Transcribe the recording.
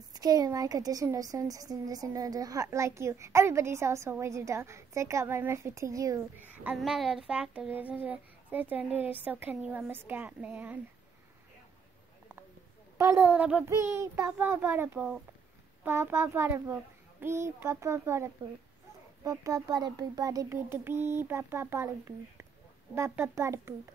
Scary my condition of the heart like you. Everybody's also waiting to take out my message to you. As a matter of fact, this and do this, so can you? I'm a scat man. Ba ba ba ba ba ba ba ba ba ba ba ba ba ba ba ba ba ba ba ba ba ba ba ba ba ba ba ba boop ba ba ba boop.